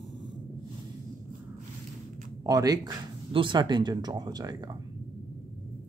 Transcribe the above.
और एक दूसरा टेंजेंट ड्रॉ हो जाएगा।